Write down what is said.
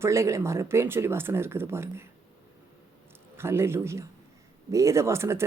பிள்ளைகளை மறப்பேன்னு சொல்லி வசனம் இருக்குது பாருங்கள். ஹல்லேலூயா. வேத வசனத்தை.